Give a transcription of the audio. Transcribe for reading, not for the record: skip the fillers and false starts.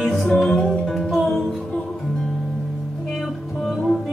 Um pouco eu.